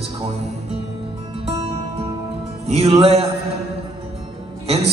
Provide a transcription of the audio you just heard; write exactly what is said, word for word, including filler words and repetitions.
Queen. You left in.